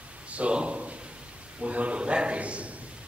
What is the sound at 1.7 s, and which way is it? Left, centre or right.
A man's voice, right.